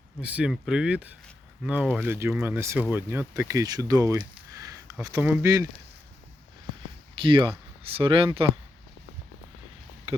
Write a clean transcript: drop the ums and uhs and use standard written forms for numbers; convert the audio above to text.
Усім привіт! На огляді у мене сьогодні от такий чудовий автомобіль Kia Sorento.